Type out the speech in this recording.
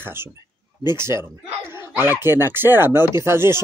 Χάσουμε. Δεν ξέρουμε. Αλλά και να ξέραμε ότι θα ζήσουμε.